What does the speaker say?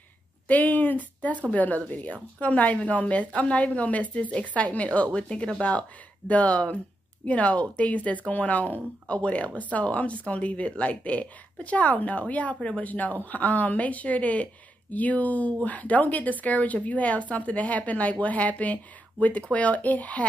Things, that's gonna be another video. I'm not even gonna mess this excitement up with thinking about the, you know, things that's going on or whatever. So I'm just gonna leave it like that. But y'all know, y'all pretty much know. Make sure that you don't get discouraged if you have something that happened, like what happened with the quail. It